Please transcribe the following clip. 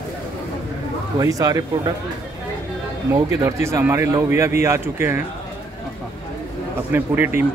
वही सारे प्रोडक्ट मऊ की धरती से हमारे लव भैया भी आ चुके हैं अपने पूरी टीम।